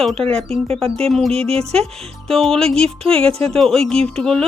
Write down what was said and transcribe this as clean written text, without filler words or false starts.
ওটা wrapping paper দিয়ে মুড়িয়ে দিয়েছে। তো ওগুলো গিফট হয়ে গেছে। তো ওই গিফটগুলো।